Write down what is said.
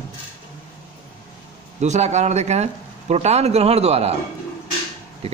दूसरा कारण देखें, प्रोटॉन ग्रहण द्वारा, ठीक।